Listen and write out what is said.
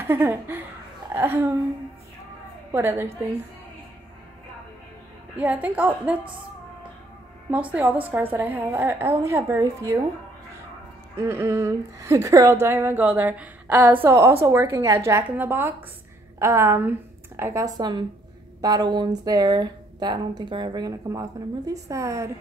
What other thing? Yeah, I think that's mostly all the scars that I have. I only have very few. Mm-mm. Girl, don't even go there. So also working at Jack in the Box, I got some battle wounds there that I don't think are ever gonna come off, and I'm really sad.